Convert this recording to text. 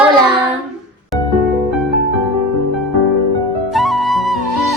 Hola.